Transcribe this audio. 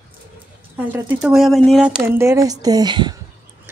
Al ratito voy a venir a atender.